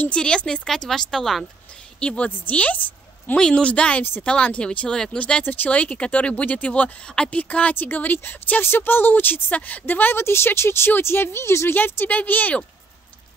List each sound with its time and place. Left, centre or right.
0.1 s speech: centre
0.7 s speech: centre
2.0 s a woman's voice: left
3.3 s speech: centre
5.4 s speech: left
5.7 s speech: left
10.2 s speech: left
11.7 s speech: left